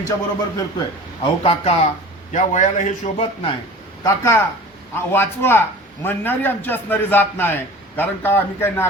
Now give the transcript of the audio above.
बरोबर फिरतोय. अहो काका, या वयाला हे शोभत नाही, काका वाचवा म्हणणारी आमची असणारी जात नाही. कारण का आम्ही काय ना.